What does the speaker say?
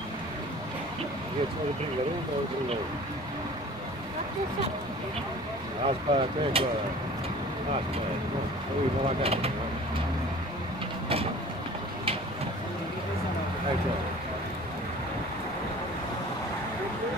Aspetta, ecco. Aspetta, lui non la cambia. Ecco.